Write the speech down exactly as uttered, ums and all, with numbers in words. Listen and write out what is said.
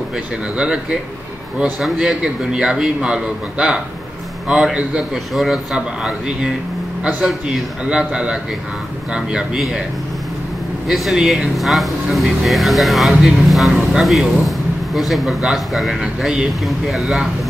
पेश नज़र रखे। वो समझे कि दुनियावी मालो मता और इज़्ज़त व शोहरत सब आर्जी हैं, असल चीज़ अल्लाह ताला के यहाँ कामयाबी है। इसलिए इंसाफ पसंदी से अगर आर्जी नुकसान होता भी हो तो उसे बर्दाश्त कर लेना चाहिए, क्योंकि अल्लाह।